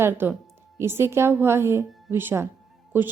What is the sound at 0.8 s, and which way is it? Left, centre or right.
A woman's voice, right.